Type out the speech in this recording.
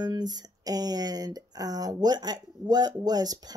And what was